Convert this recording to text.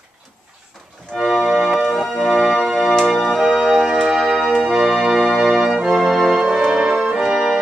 (no speech)